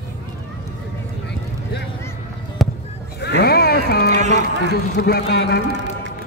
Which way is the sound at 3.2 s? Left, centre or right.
Left.